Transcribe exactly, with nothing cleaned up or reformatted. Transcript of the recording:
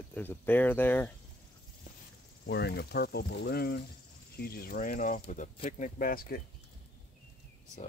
There's a bear there wearing a purple balloon. He just ran off with a picnic basket. So.